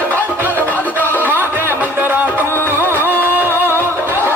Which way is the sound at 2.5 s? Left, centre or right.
Left.